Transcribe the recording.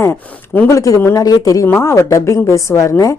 உங்களுக்கு இது முன்னாடியே தெரியுமா அவர் டப்பிங் பேசுவார்னு?